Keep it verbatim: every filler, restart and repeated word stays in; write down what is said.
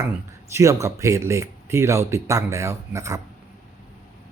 เชื่อมกับเพจเหล็กที่เราติดตั้งแล้วนะครับ